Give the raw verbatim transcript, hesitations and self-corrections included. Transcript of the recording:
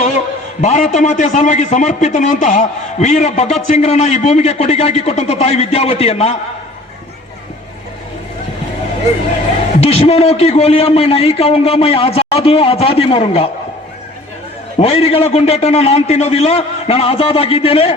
ಭಾರತ ಮಾತೆಯ ಸಲುವಾಗಿ ಸಮರ್ಪಿತನಂತ ವೀರ ಭಗತ್ ಸಿಂಗ್ರನ್ನ ಈ ಭೂಮಿಗೆ ಕೊಡುಗೆಯಾಗಿ ಕೊಟ್ಟಂತ ತಾಯಿ ವಿದ್ಯಾವತಿಯನ್ನ. "दुश्मनों की गोलियां मैं नहीं खाऊंगा, मैं आजाद हूं, आजादी मरूंगा." ವೈರಿಗಳ ಗುಂಡೇಟನ್ನ ನಾನು ತಿನ್ನೋದಿಲ್ಲ, ನಾನು ಆಜಾದ್ ಆಗಿದ್ದೇನೆ.